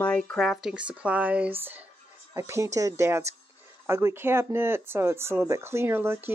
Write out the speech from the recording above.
My crafting supplies. I painted Dad's ugly cabinet so it's a little bit cleaner looking.